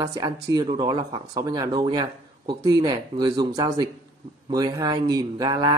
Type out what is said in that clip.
Ta sẽ ăn chia đâu đó là khoảng 60.000 đô nha. Cuộc thi này, người dùng giao dịch 12.000 gala.